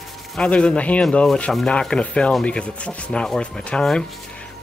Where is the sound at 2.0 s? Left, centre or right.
Left.